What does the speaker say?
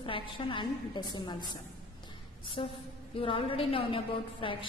Fraction and decimals. So you are already known about fraction.